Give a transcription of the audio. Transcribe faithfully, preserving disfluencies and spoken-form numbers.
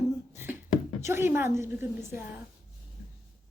Çok iyi mühendis bugün bize.